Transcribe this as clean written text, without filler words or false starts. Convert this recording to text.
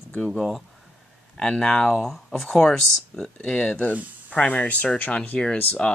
Google. And now, of course, the primary search on here is